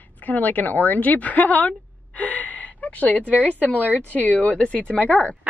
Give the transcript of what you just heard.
It's kind of like an orangey brown. Actually, it's very similar to the seats in my car.